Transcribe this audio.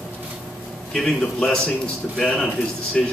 Giving the blessings to Ben on his decision.